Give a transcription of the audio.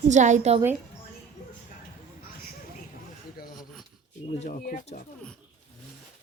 যাই তবে। এগুলো যাওয়া খুব চাপ।